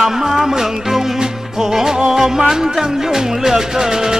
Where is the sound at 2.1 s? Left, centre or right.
Centre.